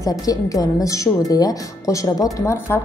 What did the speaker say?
Dastlabki imkonimiz shu, deya Qo'shrabot tuman xalq.